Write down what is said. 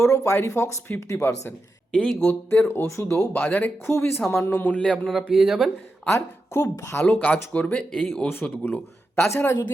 ক্লোরোপাইরিফক্স 50%। এই গোত্রের ওষুধও বাজারে খুবই সামান্য মূল্যে আপনারা পেয়ে যাবেন আর খুব ভালো কাজ করবে এই ওষুধগুলো। তাছাড়া যদি